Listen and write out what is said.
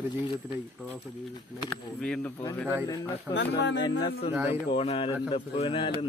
ജീവിതത്തിലേക്ക്, പ്രവാസ ജീവിതത്തിലേക്ക് പോകും. വീണ്ടും പോനാലും പോനാലും.